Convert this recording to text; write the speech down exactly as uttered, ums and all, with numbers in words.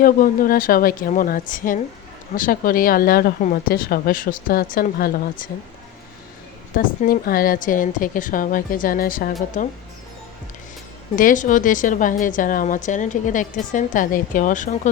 প্রিয় বন্ধুরা, সবাই কেমন আছেন? আশা করি আল্লাহর রহমতে সবাই সুস্থ আছেন, ভালো আছেন। তাসনিম আয়রা চ্যানেল থেকে সবাইকে জানাই স্বাগতম। দেশ ও দেশের বাইরে যারা আমার চ্যানেলটিকে দেখতেছেন তাদেরকে অসংখ্য।